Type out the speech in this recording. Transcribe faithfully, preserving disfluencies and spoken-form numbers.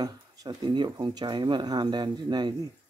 Sợ tín hiệu phòng cháy mà hàn đèn thế này thì.